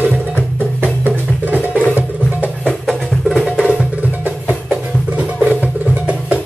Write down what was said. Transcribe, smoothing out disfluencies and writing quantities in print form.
(no speech)